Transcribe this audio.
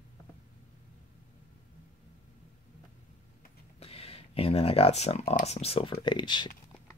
And then I got some awesome Silver Age.